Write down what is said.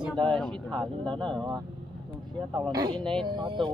Đây, sib tham li ntawd na, zoo siab tau los ntsib neb ob tug.